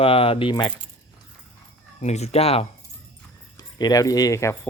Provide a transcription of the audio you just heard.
D-Max 1.9 เกรด LDA ครับ